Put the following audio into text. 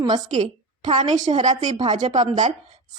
मस्के, ठाणे शहराचे भाजप आमदार.